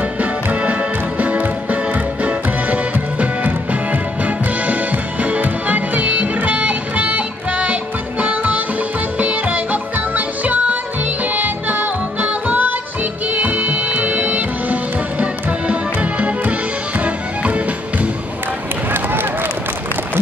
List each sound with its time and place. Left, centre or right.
0.0 s music: right
18.9 s run: right